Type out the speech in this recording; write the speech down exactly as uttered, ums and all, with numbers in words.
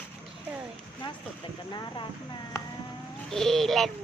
ใช่ หน้าสดแต่ก็น่ารักนะ อีเล่น